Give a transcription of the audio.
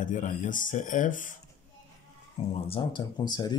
هادي راه هي CF moins 1. تنكون سالي.